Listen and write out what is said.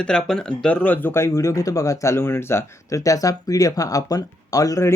तर आपण दररोज जो काही व्हिडिओ घेतो बघा चालू मिनिटचा, तर त्याचा PDF हा आपण ऑलरेडी.